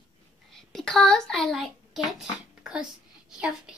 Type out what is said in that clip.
Because I like it, because he have.